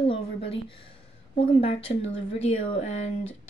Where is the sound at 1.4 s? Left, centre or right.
Left.